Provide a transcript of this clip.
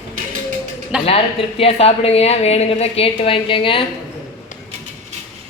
எல்லாரும் திருப்தியாக சாப்பிடுங்க. வேணுங்கிறத கேட்டு வாங்கிக்கோங்க.